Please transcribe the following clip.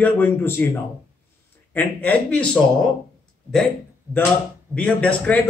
We are going to see now. And as we saw that we have described